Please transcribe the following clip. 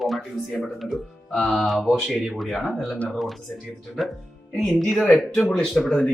Common use ചെയ്യാൻ പറ്റുന്ന ഒരു വാഷ് ഏരിയ കൂടിയാണ്. നല്ല മിറർ കൊടുത്ത് സെറ്റ് ചെയ്തിട്ടുണ്ട്. എനിക്ക് ഇന്റീരിയർ ഏറ്റവും കൂടുതൽ ഇഷ്ടപ്പെട്ടതിന്റെ.